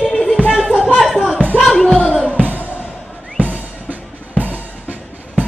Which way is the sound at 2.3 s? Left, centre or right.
Right.